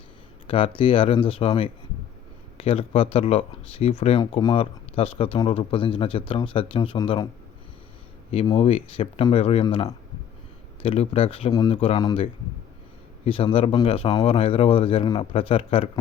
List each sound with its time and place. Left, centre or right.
0.4 s speech: left
8.3 s speech: left